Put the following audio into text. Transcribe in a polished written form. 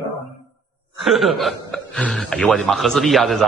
哎呦我的妈，和氏璧啊，这是。